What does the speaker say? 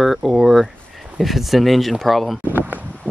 Or if it's an engine problem.